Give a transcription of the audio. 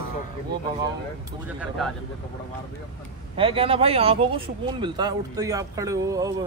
वो भगाओ, पूजा करके आ जाते, कपड़ा मार दिया है क्या ना भाई, आंखों को सुकून मिलता है उठते ही आप खड़े हो। अब।